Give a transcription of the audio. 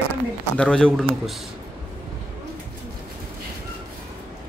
दरवाजा उघडू नकोस.